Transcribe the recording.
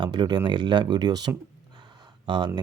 Upload ചെയ്യുന്ന എല്ലാ വീഡിയോസും.